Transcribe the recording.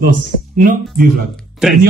2, 1, Virus. 3.